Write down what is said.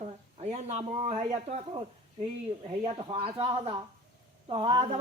আৰু ইয়াৰ নামৰ হেৰিয়াতো আকৌ এই হেৰিয়াত শৰাই চৰাই সজাওঁ। তই শৰাই।